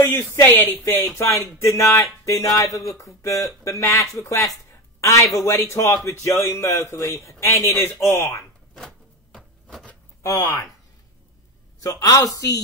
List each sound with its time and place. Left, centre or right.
0.1 s a woman's voice: left
8.7 s a sound: centre
10.2 s a man's voice: left
11.8 s a man's voice: left